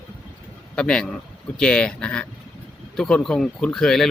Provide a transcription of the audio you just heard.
ตำแหน่งกุญแจนะฮะ ทุกคนคงคุ้นเคยและ